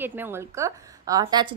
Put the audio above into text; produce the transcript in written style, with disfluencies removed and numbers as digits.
உங்களுக்கு அட்டாச்.